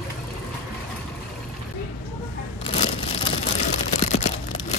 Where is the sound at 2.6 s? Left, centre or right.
Centre.